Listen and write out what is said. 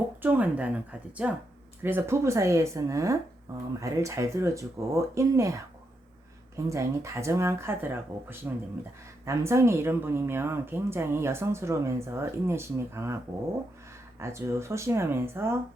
복종한다는 카드죠. 그래서 부부 사이에서는 말을 잘 들어주고 인내하고 굉장히 다정한 카드라고 보시면 됩니다. 남성이 이런 분이면 굉장히 여성스러우면서 인내심이 강하고 아주 소심하면서